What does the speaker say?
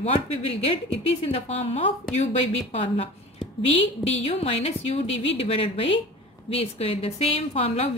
What we will get? It is in the form of U by V formula. V du minus U dv divided by V square. The same formula.